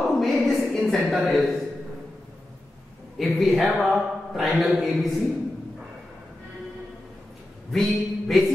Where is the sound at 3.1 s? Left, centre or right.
Centre.